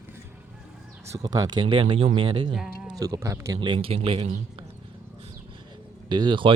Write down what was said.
สุขภาพแข็งแรงนะโยมแม่เด้อ จ้า สุขภาพแข็งแรงแข็งแรงเด้อขอ